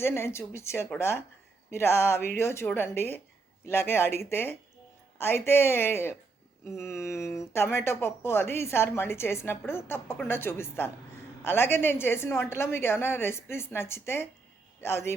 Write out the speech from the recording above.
నేను చూపించా కూడా, మీరు ఆ వీడియో చూడండి ఇలాగే అడిగితే. అయితే టమాటో పప్పు అది ఈసారి మళ్ళీ చేసినప్పుడు తప్పకుండా చూపిస్తాను. అలాగే నేను చేసిన వంటలో మీకు ఏమైనా రెసిపీస్ నచ్చితే అది.